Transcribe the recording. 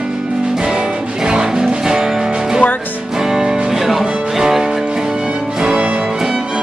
It works.